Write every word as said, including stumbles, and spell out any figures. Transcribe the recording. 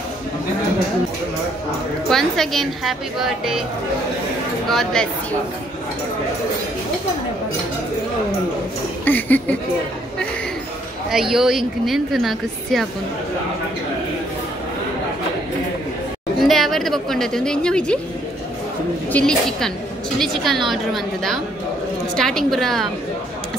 Once again, happy birthday. God bless you. ಅಯ್ಯೋ, ink ನೆಂತು ನಾ ಖುಷಿ ಆಪುನು. ಮುಂದೆ ಅವರ್ದು ಬಕ್ಕೊಂಡೈತೆ ಒಂದು ಎಂಜ Viji chilli chicken chilli chicken order ಬಂತದ. Starting ಬರ.